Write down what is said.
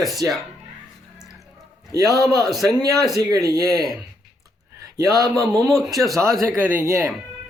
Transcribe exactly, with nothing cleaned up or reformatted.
ಯಾವ ಸನ್ಯಾಸಿಗಳಿಗೆ, ಯಾವ ಮುಮುಕ್ಷ ಸಾಧಕರಿಗೆ.